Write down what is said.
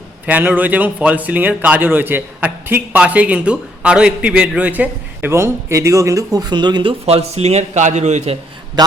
ফ্যানও রয়েছে এবং ফল সিলিংয়ের কাজও রয়েছে। আর ঠিক পাশেই কিন্তু আরও একটি বেড রয়েছে এবং এদিকেও কিন্তু খুব সুন্দর কিন্তু ফল সিলিংয়ের কাজ রয়েছে।